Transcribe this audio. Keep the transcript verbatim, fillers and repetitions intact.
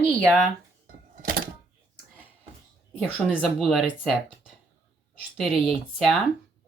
Я, якщо не забула рецепт, чотири яйця.